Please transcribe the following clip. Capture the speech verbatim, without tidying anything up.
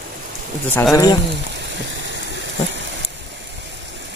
Itu salah ya.